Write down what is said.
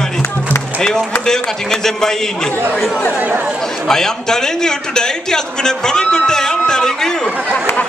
Eyo nvuddeyo, kati ngenze mu Bayindi. I am telling you today it has been a very good day, I am telling you.